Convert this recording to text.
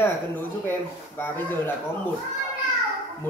Cân đối giúp em. Và bây giờ là có một.